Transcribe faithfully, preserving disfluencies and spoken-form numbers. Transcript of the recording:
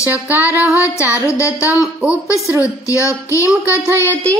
શકારઃ ચારુદત્તમ ઉપસૃત્ય Kim કથયતિ?